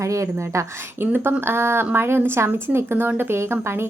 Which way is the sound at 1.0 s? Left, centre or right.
Right.